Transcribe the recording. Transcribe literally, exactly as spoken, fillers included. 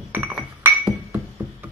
(no speech)